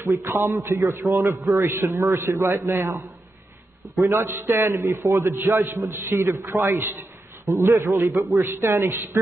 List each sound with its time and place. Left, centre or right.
0.1 s a man's voice: right
1.6 s a man's voice: right
4.0 s a man's voice: right
7.7 s a man's voice: right
8.5 s a man's voice: right